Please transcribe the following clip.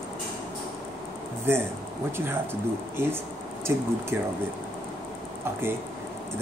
Then what you have to do is take good care of it. Okay?